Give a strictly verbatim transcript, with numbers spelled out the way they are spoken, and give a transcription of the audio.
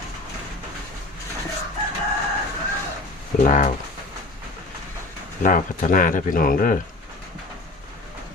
ลาว ลาวพัฒนาเด้อพี่น้องเด้อ